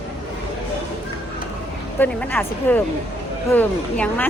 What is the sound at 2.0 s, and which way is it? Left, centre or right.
Speech, centre.